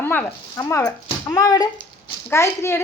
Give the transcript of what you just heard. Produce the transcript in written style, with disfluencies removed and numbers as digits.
அம்மாவை அம்மாவை அம்மாவை எடு. காயத்ரி எடு.